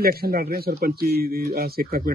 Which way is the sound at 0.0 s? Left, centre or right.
Right.